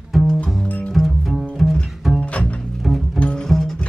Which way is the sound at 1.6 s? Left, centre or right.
Centre.